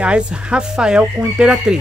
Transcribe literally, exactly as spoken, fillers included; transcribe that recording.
Reais, Rafael com Imperatriz.